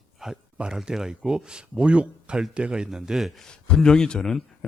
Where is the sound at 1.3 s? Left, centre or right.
Right.